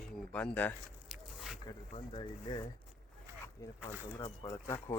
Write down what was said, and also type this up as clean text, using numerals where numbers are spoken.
ಹಿಂಗೆ ಬಂದ, ಈ ಕಡೆ ಬಂದ, ಇಲ್ಲೇ ಏನಪ್ಪ ಅಂತಂದ್ರೆ ಬಳಚಾಕ.